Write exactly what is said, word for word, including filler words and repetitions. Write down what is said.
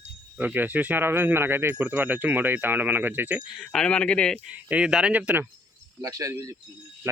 Okay, చూసినారా friends, మనకైతే గుర్తుపట్టచ్చు. మూడు అవుతా ఉండే మనకు వచ్చేసి. అండ్ మనకి ఇది ఈ ధర ఏం చెప్తున్నా? లక్ష ఐదు వేలు చెప్తున్నాను.